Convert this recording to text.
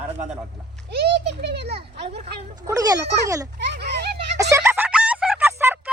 कुठे गेलं, कुठे गेलं? सरका, सरका, सरका, सरका.